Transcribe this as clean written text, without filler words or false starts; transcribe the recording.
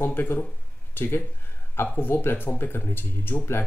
पे करो, ठीक है। आपको वो प्लेटफॉर्म पे करनी चाहिए जो प्लेटफॉर्म।